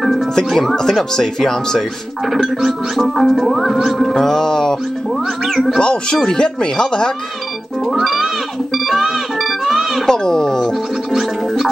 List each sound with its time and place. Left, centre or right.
0.0 s music: centre
0.6 s speech: centre
2.2 s music: centre
4.1 s speech: centre
5.4 s music: centre
5.8 s speech: left
7.8 s music: centre
10.0 s speech: centre
11.1 s music: centre